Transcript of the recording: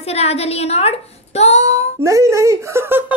से राजा लियोनार्ड तो नहीं नहीं।